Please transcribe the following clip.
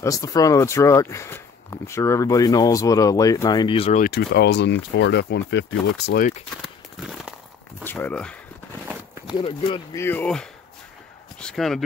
That's the front of the truck. I'm sure everybody knows what a late 90s, early 2000s Ford F-150 looks like. Try to get a good view. Just kind of do